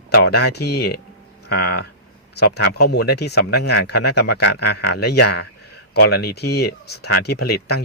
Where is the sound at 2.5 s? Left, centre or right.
Left.